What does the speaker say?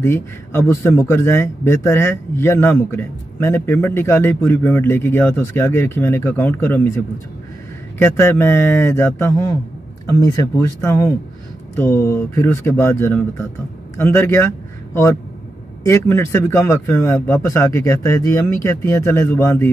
दी, अब उससे मुकर जाएं बेहतर है या ना मुकरें। मैंने पेमेंट निकाली, पूरी पेमेंट लेके गया तो उसके आगे रखी। मैंने कहा काउंट करो, अम्मी से पूछो। कहता है मैं जाता हूँ, अम्मी से पूछता हूँ तो फिर उसके बाद जो है मैं बताता हूँ। अंदर गया और एक मिनट से भी कम वक्फे में वापस आके कहता है जी अम्मी कहती हैं चलें ज़ुबान दी।